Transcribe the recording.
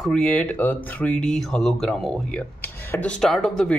Create a 3D hologram over here. At the start of the video,